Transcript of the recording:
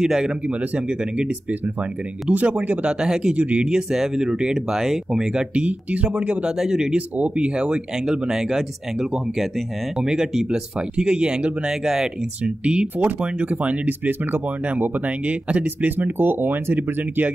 Diagram की मदद से हम क्या करेंगे, डिस्प्लेसमेंट फाइंड करेंगे। दूसरा पॉइंट क्या बताता है कि जो रेडियस है will rotate by omega t। तीसरा पॉइंट क्या बताता है, जो रेडियस OP है वो एक एंगल बनाएगा जिस एंगल को हम कहते हैं omega t plus phi. ठीक है, ये एंगल बनाएगा at instant t। Fourth point जो कि फाइनली डिस्प्लेसमेंट का पॉइंट है हम वो बताएंगे। अच्छा, डिस्प्लेसमेंट को ON से रिप्रेजेंट किया।